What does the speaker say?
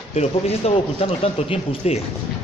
Pero ¿por qué se estaba ocultando tanto tiempo usted?